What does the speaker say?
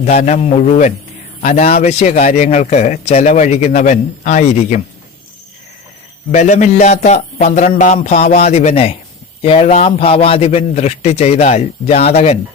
ധനം മുഴുവൻ അനാവശ്യ കാര്യങ്ങൾക്ക് ചെലവഴിക്കുന്നവൻ ആയിരിക്കും. ബലമില്ലാത്ത 12-ാം ഭാവാധിപനെ 7-ാം ഭാവാധിപൻ ദൃഷ്ടി ചെയ്താൽ ജാതകൻ